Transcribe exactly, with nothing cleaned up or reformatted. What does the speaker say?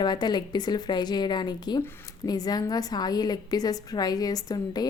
తర్వాత లెగ్ పీసులు ఫ్రై చేయడానికి నిజంగా సాయి leg pieces fry చేస్తుంటే.